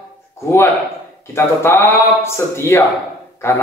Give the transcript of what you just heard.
kuat, kita tetap setia.